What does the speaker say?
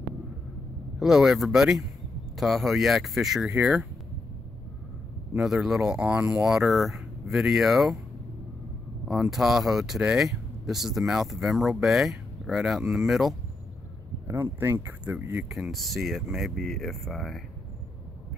Hello everybody, Tahoe Yak Fisher here. Another little on-water video on Tahoe today. This is the mouth of Emerald Bay, right out in the middle. I don't think that you can see it. Maybe if I